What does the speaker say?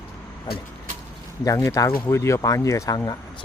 Ni. Jange taruh video panje sangak.